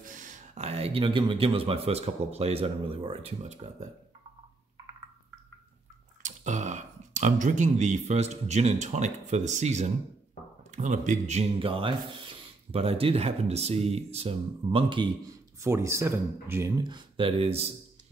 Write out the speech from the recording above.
You know, given it was my first couple of plays, I don't really worry too much about that. I'm drinking the first gin and tonic for the season. I'm not a big gin guy, but I did happen to see some Monkey 47 gin that is